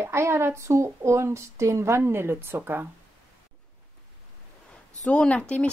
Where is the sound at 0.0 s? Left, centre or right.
Right.